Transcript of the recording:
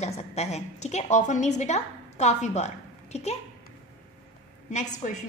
जा सकता है, ठीक है। ऑफन मीन्स बेटा काफ़ी बार, ठीक है। Next question.